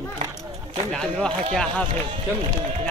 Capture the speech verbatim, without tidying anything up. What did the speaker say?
عن روحك يا حافظ. كمل.